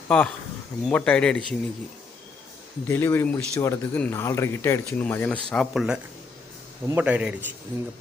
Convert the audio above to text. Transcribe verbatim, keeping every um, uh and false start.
ஆ ரொம்ப டயர்ட் ஆகிடுச்சு இன்றைக்கி. டெலிவரி முடிச்சுட்டு வர்றதுக்கு நாலரை கிட்டே ஆகிடுச்சு. இன்னும் மதியானம் சாப்பிடல, ரொம்ப டயர்ட் ஆகிடுச்சு. நீங்கள்.